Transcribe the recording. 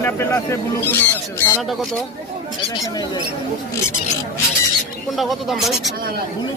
Pineapple আছে, blue blue আছে। খানাটা কত? দেখেন এই যে। কোনটা কত দাম ভাই? ব্লু।